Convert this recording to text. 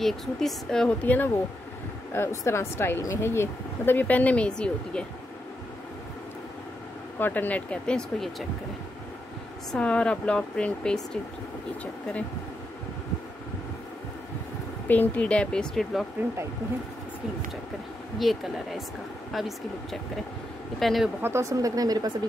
एक सूती होती है ना वो उस तरह स्टाइल में है ये, मतलब ये पहनने में इजी होती है। कॉटन नेट कहते हैं इसको। ये चेक करें, सारा block print pasted, ये चेक करें, पेंटेड है, pasted block print type में है। इसकी लुक चेक करें, ये कलर है इसका। अब इसकी लुक चेक करें, ये पहने हुए बहुत औसम लग रहा है। मेरे पास अभी।